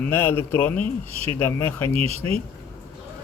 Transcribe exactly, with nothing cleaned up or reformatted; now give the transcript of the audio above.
Не електронний, ще йде механічний.